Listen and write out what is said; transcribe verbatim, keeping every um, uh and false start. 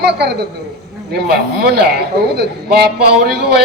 ಕರೆದದ್ದು. ನಿಮ್ಮ ಅಮ್ಮನ? ಹೌದಜ್ಜಿ. ಪಾಪ, ಅವರಿಗೂ.